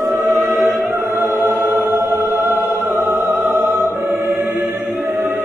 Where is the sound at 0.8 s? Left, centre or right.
Right.